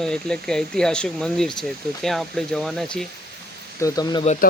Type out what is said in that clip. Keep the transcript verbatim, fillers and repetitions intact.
એટલે કે ઐતિહાસિક મંદિર છે, તો ત્યાં આપણે જવાના છીએ. તો તમને બતાવ.